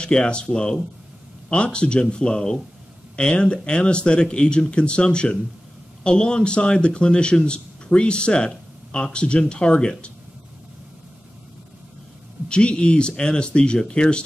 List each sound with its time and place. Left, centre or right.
0.0 s a man's voice: centre
12.4 s a man's voice: centre